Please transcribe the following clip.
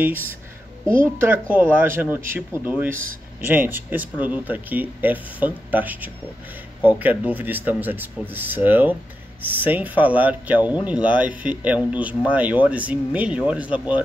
Ultra Colágeno tipo 2. Gente, esse produto aqui é fantástico. Qualquer dúvida, estamos à disposição. Sem falar que a Unilife é um dos maiores e melhores